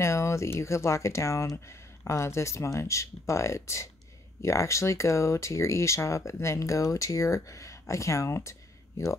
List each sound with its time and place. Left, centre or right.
0.0 s speech: left